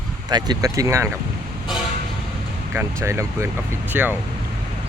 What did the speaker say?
ถ่ายคลิปกับทีมงานครับ การใช้ลำเพลิน Official.